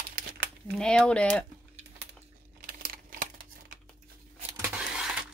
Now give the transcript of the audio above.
Nailed it.